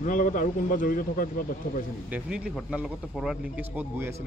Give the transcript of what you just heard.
আপোনাৰ লগত আৰু কোনোবা জড়িত থকা কিবা তথ্য পাইছে নেকি? ডেফিনেটলি ঘটনাৰ লগতে ফৰৱাৰ্ড লিংকেজ ক'ত গৈ আছিলে।